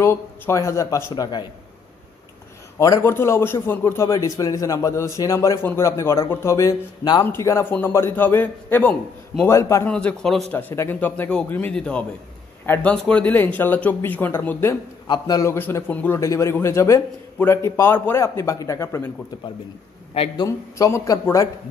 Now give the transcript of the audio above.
6500 টাকায়। অর্ডার করতে হলে অবশ্যই ফোন করতে হবে, ডিসপ্লে নিচে নাম্বার দেওয়া, সেই নাম্বারে ফোন করে আপনাকে অর্ডার করতে হবে, নাম, ঠিকানা, ফোন নাম্বার দিতে হবে এবং মোবাইল পাঠানোর যে খরচটা সেটা কিন্তু আপনাকে অগ্রিমই দিতে হবে। অ্যাডভান্স করে দিলে ইনশাল্লাহ 24 ঘন্টার মধ্যে আপনার লোকেশনে ফোনগুলো ডেলিভারি হয়ে যাবে। প্রোডাক্টটি পাওয়ার পরে আপনি বাকি টাকা পেমেন্ট করতে পারবেন। একদম চমৎকার প্রোডাক্ট।